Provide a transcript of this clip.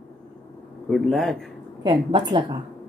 Good luck. כן, בהצלחה.